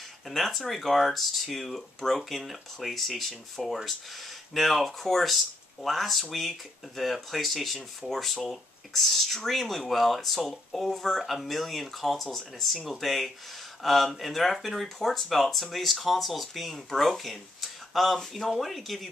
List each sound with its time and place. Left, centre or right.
0.3 s speech: centre